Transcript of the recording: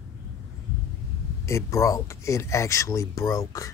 It broke. It actually broke.